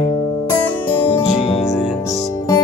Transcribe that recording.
Oh, Jesus.